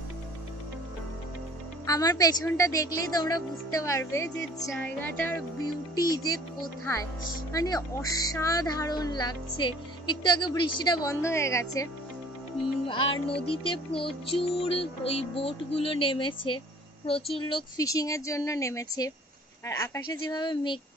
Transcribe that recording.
আমার পেছনটা দেখলেই তোমরা বুঝতে পারবে যে জায়গাটার বিউটি যে কোথায়, মানে অসাধারণ লাগছে। একটু আগে বৃষ্টিটা বন্ধ হয়ে গেছে, আর নদীতে প্রচুর ওই বোটগুলো নেমেছে, প্রচুর লোক ফিশিংয়ের জন্য নেমেছে। আর আকাশে যেভাবে মেঘ।